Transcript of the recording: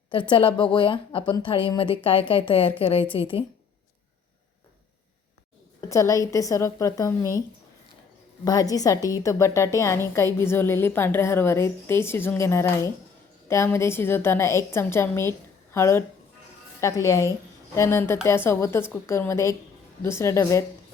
तर चला बघूया आपण थाळीमध्ये काय काय तयार करायचं इथे. चला, इथे सर्वप्रथम मी भाजीसाठी इथं बटाटे आणि काही भिजवलेले पांढरे हरभरे ते शिजून घेणार आहे. त्यामध्ये शिजवताना 1 चमचा मीठ, हळद टाकली आहे. त्यानंतर त्यासोबतच कुकरमध्ये एक दुसऱ्या डब्यात.